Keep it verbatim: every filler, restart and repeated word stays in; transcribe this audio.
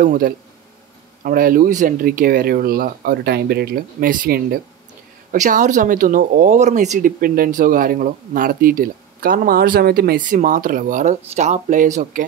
മുതൽ നമ്മുടെ Luis Henrique വരെയുള്ള ഒരു ടൈം പീരീഡിൽ മെസ്സി ഉണ്ട്. പക്ഷേ ആ ഒരു സമയത്തൊന്നും ഓവർ മെസ്സി ഡിപ്പെൻഡൻസോ കാര്യങ്ങളോ നടത്തിയിട്ടില്ല. കാരണം ആ ഒരു സമയത്ത് മെസ്സി മാത്രമല്ല, വേറെ സ്റ്റാർ പ്ലേയേഴ്സൊക്കെ.